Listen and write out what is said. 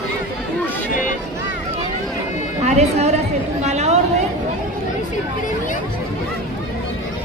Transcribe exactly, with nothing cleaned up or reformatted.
Ares ahora se tumba la orden.